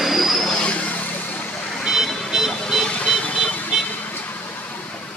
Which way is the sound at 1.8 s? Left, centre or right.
Centre.